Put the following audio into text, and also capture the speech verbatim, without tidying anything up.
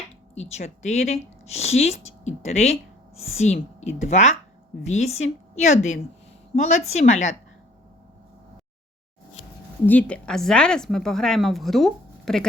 І чотири, шість і три, сім і два, вісім і один. Молодці, малята! Діти, а зараз ми пограємо в гру.